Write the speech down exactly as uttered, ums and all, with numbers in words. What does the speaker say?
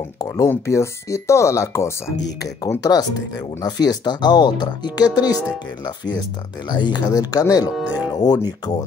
Con columpios y toda la cosa. Y qué contraste de una fiesta a otra. Y qué triste que en la fiesta de la hija del Canelo, de lo único.